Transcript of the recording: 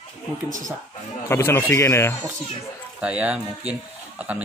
Mungkin sesak. Kehabisan oksigen ya? Oksigen. Saya mungkin akan.